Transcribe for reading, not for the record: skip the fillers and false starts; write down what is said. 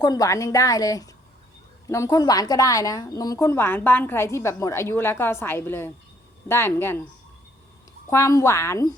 ข้นหวานยังได้เลย นมข้นหวานก็ได้นะ นมข้นหวานบ้านใครที่แบบหมดอายุแล้วก็ใส่ไปเลย ได้เหมือนกัน ความหวาน